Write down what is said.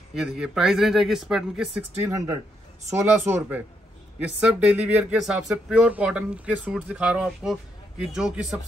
ये देखिए price range आएगी इस पैटर्न की 1600, 1600 रुपये। ये सब डेली वेयर के हिसाब से प्योर कॉटन के सूट दिखा रहा हूँ आपको कि जो कि सब।